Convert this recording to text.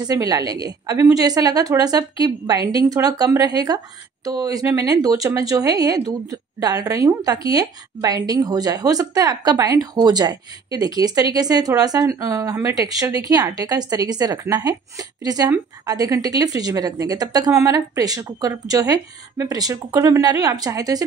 से मिला लेंगे। अभी मुझे ऐसा लगा थोड़ा सा कि बाइंडिंग थोड़ा कम रहेगा, तो इसमें मैंने 2 चम्मच जो है ये दूध डाल रही हूँ ताकि ये बाइंडिंग हो जाए। हो सकता है आपका बाइंड हो जाए। ये देखिए इस तरीके से थोड़ा सा हमें टेक्सचर देखिए आटे का इस तरीके से रखना है। फिर इसे हम आधे घंटे के लिए फ्रिज में रख देंगे। तब तक हम हमारा प्रेशर कुकर जो है, मैं प्रेशर कुकर में बना रही हूँ, आप चाहे तो इसे